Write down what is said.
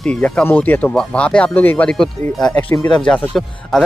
या कम होती है तो वहाँ पे आप लोग एक बार को एक्सट्रीम की तरफ जा सकते हो।